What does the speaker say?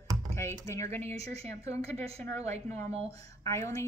Okay, then you're gonna use your shampoo and conditioner like normal. I only